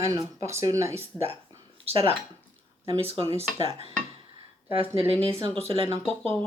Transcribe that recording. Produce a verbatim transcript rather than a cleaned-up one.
Ano, paksiw na isda. Sarap. Namiss ko ang isda. Tapos nilinisan ko sila ng kuko.